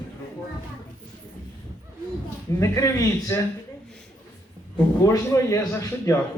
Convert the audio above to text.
Не кривіться. У кожного є за що дякувати.